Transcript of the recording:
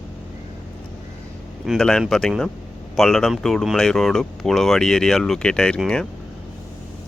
இந்த லேண்ட் பார்த்தீங்கன்னா Palladam to Udumalai road, Poolavadi area locate ஆயிருக்குங்க.